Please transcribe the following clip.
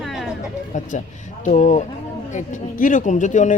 আচ্ছা, তো কীরকম যদি অনেক।